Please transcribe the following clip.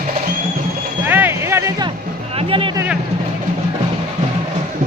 ఏయ్, ఇక నిల్చో. అంజలి ఇటు చూడు.